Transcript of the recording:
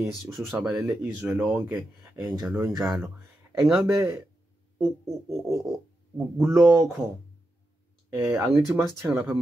Ususabalele izwe lonke, njalo njalo. Engabe kulokho angithi masithenga lapha.